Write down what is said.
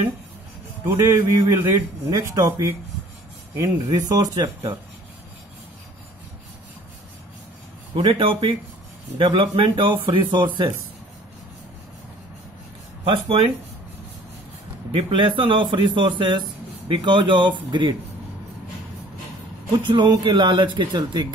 Today we will read next topic in resource chapter. Today topic, development of resources. First point, depletion of resources because of greed. कुछ लोगों के लालच के चलते।